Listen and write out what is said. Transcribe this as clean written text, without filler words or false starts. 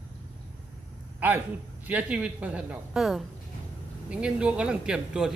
อ้ายสุเสียชีวิตว่าซั่นดอก เออ ได้ยินอยู่กำลังเตรียมตัว